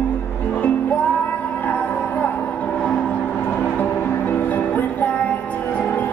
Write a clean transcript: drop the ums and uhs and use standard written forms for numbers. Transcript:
Why I run when I do.